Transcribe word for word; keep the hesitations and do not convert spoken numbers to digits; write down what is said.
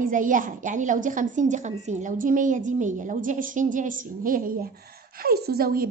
زيها، يعني لو دي خمسين دي خمسين، لو دي مية دي مية، لو دي عشرين دي عشرين، هي هي. حيث زاوية.